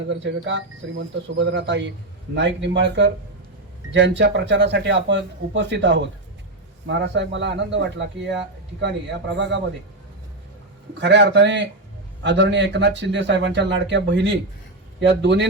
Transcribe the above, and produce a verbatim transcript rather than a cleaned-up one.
नगरसेविका श्रीमंत सुभद्राताई नाईक निंबाळकर, ज्यांच्या प्रचारासाठी आपण उपस्थित आहोत. महाराज साहेब, मला आनंद वाटला की या ठिकाणी, या प्रभागामध्ये खऱ्या अर्थाने आदरणीय एकनाथ शिंदे साहेबांच्या लाडक्या बहिणी या दोन्ही.